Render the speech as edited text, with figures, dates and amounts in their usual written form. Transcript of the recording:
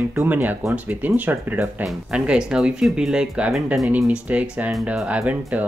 Too many accounts within short period of time. And guys, now if you be like, I haven't done any mistakes and I haven't